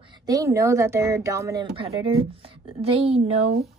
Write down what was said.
They know that they're a dominant predator. They know.